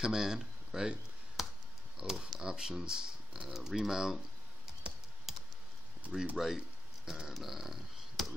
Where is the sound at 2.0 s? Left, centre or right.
Centre.